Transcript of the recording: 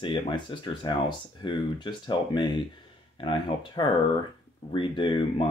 At my sister's house, who just helped me, and I helped her redo